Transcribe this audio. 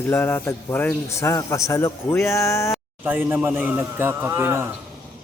Naglalatag pa rin sa kasalukuyan. Tayo naman ay nagkakape na.